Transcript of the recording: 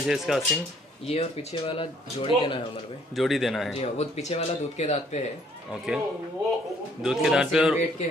इसका सिंह ये और पीछे वाला जोड़ी देना है उमर भाई। जोड़ी देना है जी हाँ, वो पीछे वाला दूध के दांत पे है। ओके, दूध के दांत पे और वेट के।